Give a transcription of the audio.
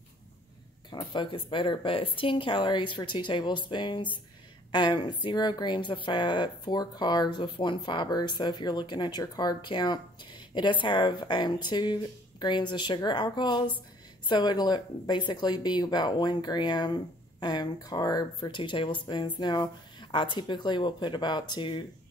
Kind of focus better, but it's 10 calories for 2 tablespoons, 0 grams of fat, 4 carbs with 1 fiber. So if you're looking at your carb count, it does have 2 grams of sugar alcohols. So it'll basically be about 1 gram carb for 2 tablespoons. Now, I typically will put about 2